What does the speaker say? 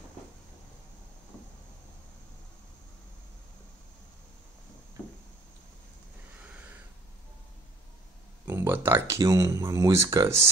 Vamos botar aqui uma música.